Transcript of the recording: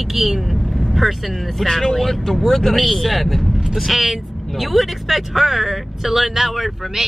Speaking person in this family. But you know what? The word that I said. Listen, no. And you would expect her to learn that word from me.